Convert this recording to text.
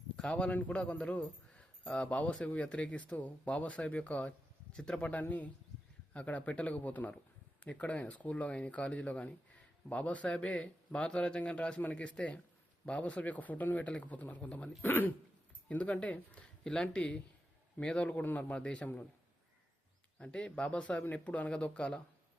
కావాలని కూడా కొందరు బాబాసాహెబ్ వ్యతిరేకిస్తూ బాబాసాహెబ్ యొక్క చిత్రపటాన్ని అక్కడ పెట్టలేకపోతున్నారు. ఎక్కడైనా స్కూల్లో కానీ కాలేజీలో కానీ బాబాసాహెబే భారత రాజ్యాంగాన్ని రాసి మనకిస్తే బాబాసాహెబ్ యొక్క ఫోటోని పెట్టలేకపోతున్నారు కొంతమంది. ఎందుకంటే ఇలాంటి మేధావులు కూడా ఉన్నారు మన దేశంలో. అంటే బాబాసాహెబ్ని ఎప్పుడు అనగదొక్కాలా?